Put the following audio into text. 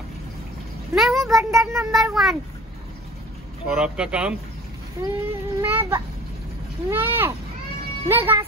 मैं हूँ बंदर नंबर 1। और आपका काम? मैं घास।